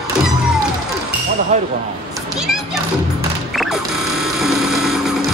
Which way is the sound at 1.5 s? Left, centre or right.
Right.